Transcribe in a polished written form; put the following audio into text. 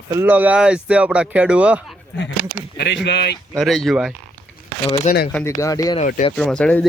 Hello guys, તે આપણા ખેડૂ હો. હરેશભાઈ. હરેશભાઈ. હવે છે ને ખાંધી ગાડી ને હવે ટ્રેક્ટરમાં ચડાવી.